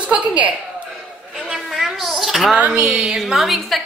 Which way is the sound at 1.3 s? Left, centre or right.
Centre.